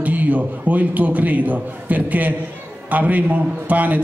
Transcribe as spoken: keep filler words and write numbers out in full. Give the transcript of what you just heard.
Dio o il tuo credo, perché avremo pane.